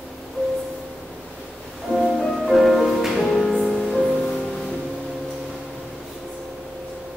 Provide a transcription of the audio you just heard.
(no speech)